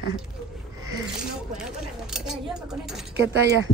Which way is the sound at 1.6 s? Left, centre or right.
Centre.